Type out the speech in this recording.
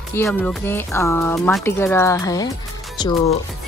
ये हम लोग ने माटीगढ़ा है जो।